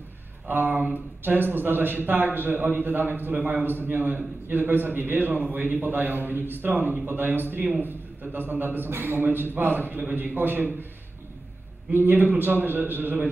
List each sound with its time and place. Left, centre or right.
0.5 s a man's voice: right
11.9 s a man's voice: right